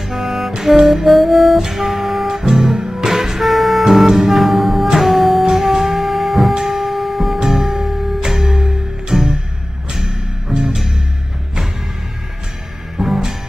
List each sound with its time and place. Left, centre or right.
0.1 s music: centre
5.5 s music: centre
5.9 s music: centre
7.3 s music: centre
10.5 s music: centre
12.9 s music: centre